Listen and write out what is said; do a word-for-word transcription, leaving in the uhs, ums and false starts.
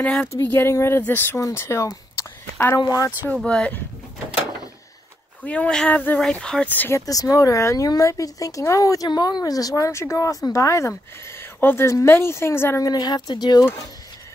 Gonna have to be getting rid of this one too. I don't want to, but we don't have the right parts to get this motor. And you might be thinking, oh, with your mowing business, why don't you go off and buy them? Well, there's many things that I'm gonna have to do.